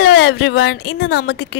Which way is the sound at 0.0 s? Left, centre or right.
Left.